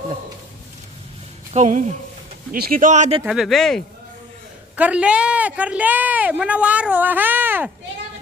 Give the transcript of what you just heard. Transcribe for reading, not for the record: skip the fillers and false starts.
कहूँ इसकी तो आदत है बेबे, कर ले कर ले, मनवार हो है।